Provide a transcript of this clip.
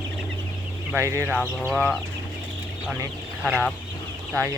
বাইরের আবহাওয়া অনেক খারাপ, তাই।